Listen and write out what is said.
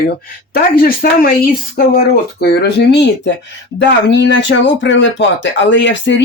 Так же ж саме і з сковородкою, розумієте? Да, в ній почало прилипати, але я все.